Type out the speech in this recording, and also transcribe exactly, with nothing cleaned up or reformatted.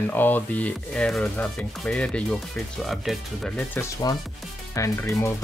And all the errors have been cleared. You're free to update to the latest one and remove.